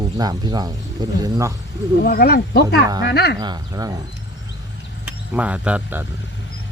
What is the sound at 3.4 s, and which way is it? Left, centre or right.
Speech, centre.